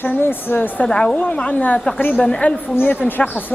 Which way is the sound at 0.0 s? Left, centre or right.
Left.